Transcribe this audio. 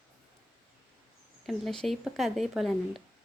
കണ്ടില്ലേ, ഷേപ്പൊക്കെ അതേപോലെ തന്നെ ഉണ്ട്.